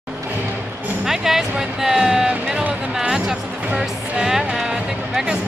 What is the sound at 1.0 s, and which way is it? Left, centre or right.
Speech, centre.